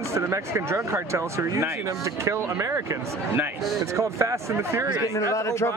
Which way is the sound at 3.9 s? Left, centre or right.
Right.